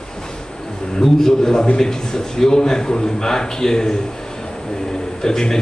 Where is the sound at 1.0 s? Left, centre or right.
Centre.